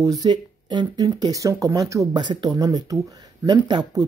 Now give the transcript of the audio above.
Poser une question, comment tu veux basser ton homme et tout. Même ta.